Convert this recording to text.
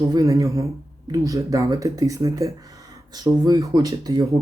Ви на нього дуже давите, тиснете, що ви хочете його.